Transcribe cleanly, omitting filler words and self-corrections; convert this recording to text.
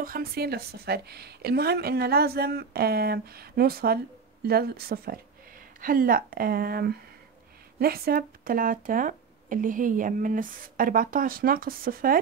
50 للصفر. المهم إنه لازم نوصل للصفر. هلأ نحسب 3 اللي هي من 14 ناقص 0.